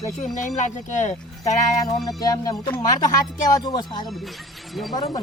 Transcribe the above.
એટલે શું એમને એમ લાગે કે તળાયા ને ઓમ ને તેમ ને, હું તો મારે તો હાથ કહેવા જોવો છે આ તો બધું. એ બરોબર.